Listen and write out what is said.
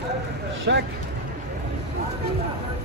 Check.